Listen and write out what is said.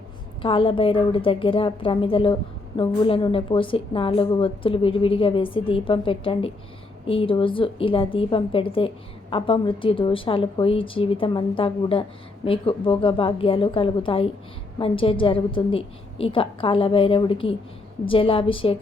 కాలభైరవుడి దగ్గర ప్రమిదలో నువ్వుల నూనె పోసి 4 ఒత్తులు విడివిడిగా వేసి దీపం పెట్టండి. ఈరోజు ఇలా దీపం పెడితే అపమృత్యు దోషాలు పోయి జీవితం అంతా కూడా మీకు భోగభాగ్యాలు కలుగుతాయి, మంచి జరుగుతుంది. ఇక కాలభైరవుడికి జలాభిషేకం.